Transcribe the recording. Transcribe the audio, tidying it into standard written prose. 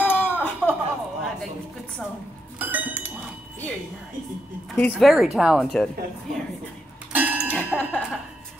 Oh, that's a good song. Wow, very nice. He's very talented. Very nice.